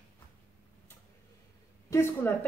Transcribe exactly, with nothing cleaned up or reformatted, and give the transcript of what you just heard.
Qu'est-ce qu'on appelle